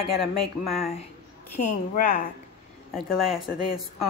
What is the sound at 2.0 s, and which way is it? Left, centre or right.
Speech, left.